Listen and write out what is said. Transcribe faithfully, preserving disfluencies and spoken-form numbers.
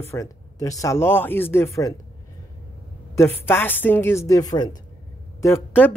Different. Their salah is different. Their fasting is different. Their qibla.